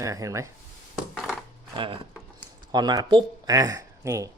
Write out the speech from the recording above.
เห็นไหม ถอดมาปุ๊บ นี่